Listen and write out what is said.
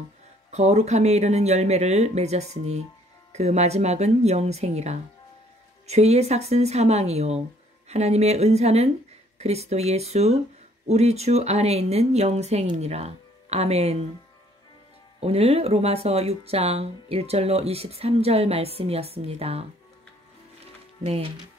거룩함에 이르는 열매를 맺었으니 그 마지막은 영생이라. 죄의 삯은 사망이요 하나님의 은사는 그리스도 예수 우리 주 안에 있는 영생이니라. 아멘. 오늘 로마서 6장 1절로 23절 말씀이었습니다. 네.